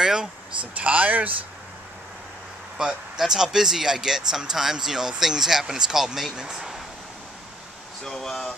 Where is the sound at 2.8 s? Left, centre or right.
Centre.